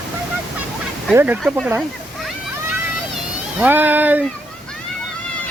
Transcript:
हे घट्ट पकडा. हाय.